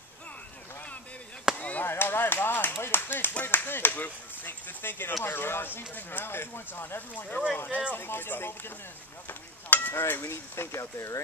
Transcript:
All right, Ron. Way to think, way to think. Hey, Blue. Good thinking up there, Come on, JR. Ron. Same thing now. Everyone's on. Everyone gets on. Get him on, get him over, get him in. Yep. All right, we need to think out there, right?